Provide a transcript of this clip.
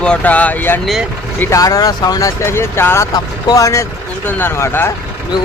బోటా ఇవన్నీ ఈ tractor sound వచ్చేసి చాలా తక్కువ అనేది ఉంటుంది అనమాట. మీకు.